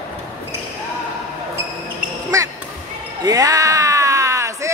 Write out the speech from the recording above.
Met. Ya, sip.